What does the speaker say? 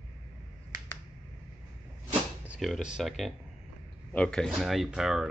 Let's give it a second. Okay, now you power it